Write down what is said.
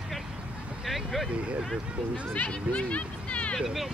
Okay, good. They had her pose as a maid.